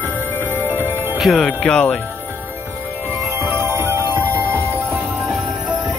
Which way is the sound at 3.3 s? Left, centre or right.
Right.